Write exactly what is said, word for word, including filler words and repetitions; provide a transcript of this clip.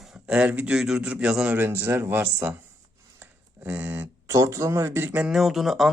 Eğer videoyu durdurup yazan öğrenciler varsa. E, tortulanma ve birikmenin ne olduğunu